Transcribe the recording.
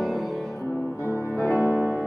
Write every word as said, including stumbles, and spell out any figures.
(no speech)